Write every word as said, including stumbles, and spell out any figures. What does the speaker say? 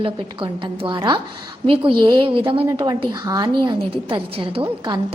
పెట్టుకోవటం ద్వారా మీకు ఏ విధమైనటువంటి హాని అనేది తరిచరదు. ఇక అంత.